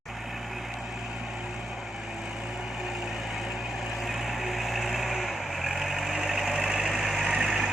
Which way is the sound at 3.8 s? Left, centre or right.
Centre.